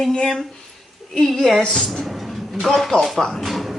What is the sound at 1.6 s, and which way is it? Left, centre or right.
Speech, centre.